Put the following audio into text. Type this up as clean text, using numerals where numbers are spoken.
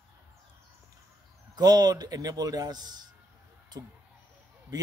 God enabled us to be.